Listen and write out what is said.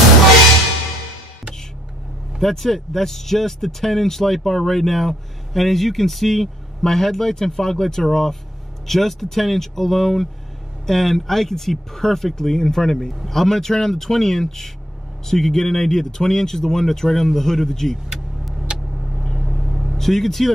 That's it. That's just the 10-inch light bar right now. And as you can see, my headlights and fog lights are off. Just the 10-inch alone. And I can see perfectly in front of me. I'm going to turn on the 20-inch so you can get an idea. The 20-inch is the one that's right on the hood of the Jeep. So you can see that.